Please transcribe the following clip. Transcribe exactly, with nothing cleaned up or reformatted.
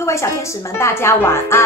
各位小天使们，大家晚安。